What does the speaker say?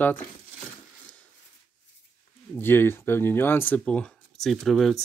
Є певні нюанси по цій прививці.